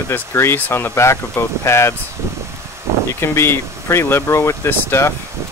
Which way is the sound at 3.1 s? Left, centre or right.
Left.